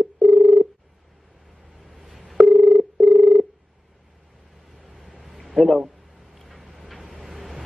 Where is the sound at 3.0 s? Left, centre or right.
Left.